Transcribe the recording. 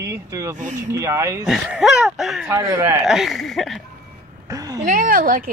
Through those little cheeky eyes. I'm tired of that. You're not even looking.